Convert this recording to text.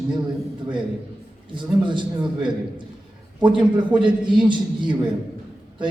Зачинили двері. І за ними зачинили двері. Потім приходять і інші діви, та